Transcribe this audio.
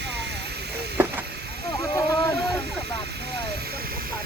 โอ้ยต้องสะบัดด้วย